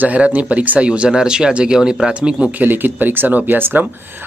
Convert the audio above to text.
જાહેરાતની પરીક્ષા યોજાનાર છે. આ જગ્યાઓની પ્રાથમિક મુખ્ય લેખિત પરીક્ષાનો અભ્યાસક્રમ.